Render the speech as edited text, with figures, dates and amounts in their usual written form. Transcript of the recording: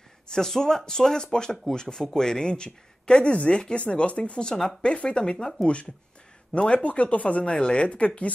Se a sua resposta acústica for coerente, quer dizer que esse negócio tem que funcionar perfeitamente na acústica. Não é porque eu estou fazendo na elétrica que